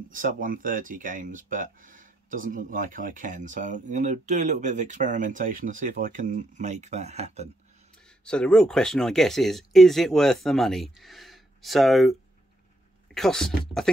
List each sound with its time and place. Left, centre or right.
0.1 s speech: right
8.3 s speech: centre